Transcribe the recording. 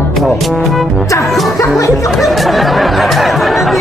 Oh.